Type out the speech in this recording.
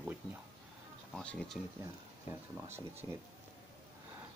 Guhit nyo. Sa mga singit-singit yan. Yan, sa mga singit-singit.